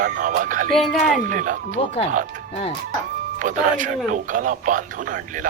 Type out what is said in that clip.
नावाखाली पेंडा आणलं भरवलेला तो बोका. भात हा. पदराच्या टोकाला बांधून आणलेला.